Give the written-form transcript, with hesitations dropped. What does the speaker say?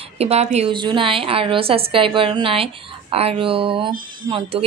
কিবা ভিউজো নাই আৰু ছাবস্ক্ৰাইবাৰো নাই আৰু মনটো।